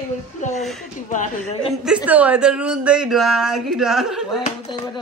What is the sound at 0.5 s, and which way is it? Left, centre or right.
Speech, centre.